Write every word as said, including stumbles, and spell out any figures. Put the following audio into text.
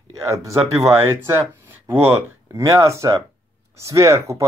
Запивается. Вот. Мясо сверху.